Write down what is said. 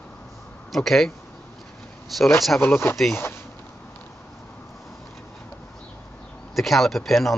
Okay, so let's have a look at the caliper pin on